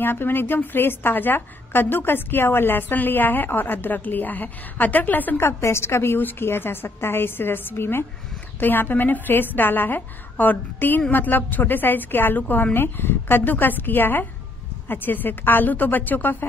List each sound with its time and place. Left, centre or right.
0.0 s a woman's voice: left
5.4 s a woman's voice: left